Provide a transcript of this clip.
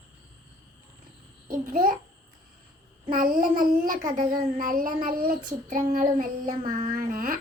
ഇത് നല്ല നല്ല കഥകളും നല്ല നല്ല ചിത്രങ്ങളുമെല്ലാമാണ്.